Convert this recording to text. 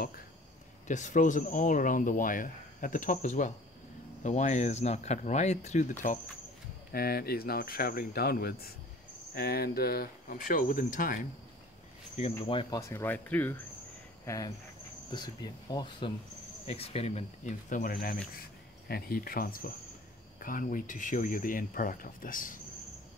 Just frozen all around the wire, at the top as well. The wire is now cut right through the top and is now traveling downwards, and I'm sure within time you're going to have the wire passing right through, and this would be an awesome experiment in thermodynamics and heat transfer. Can't wait to show you the end product of this.